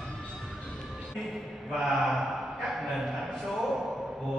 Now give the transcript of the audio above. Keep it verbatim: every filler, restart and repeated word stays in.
Và các nền tảng số của.